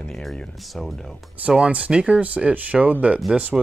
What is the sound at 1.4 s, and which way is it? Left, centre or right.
Speech, right.